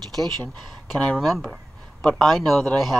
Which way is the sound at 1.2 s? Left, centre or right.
Centre.